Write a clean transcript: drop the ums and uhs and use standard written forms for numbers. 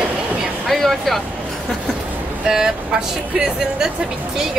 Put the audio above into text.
Değil miyim? Hayır, başla. Açlık krizinde tabii ki.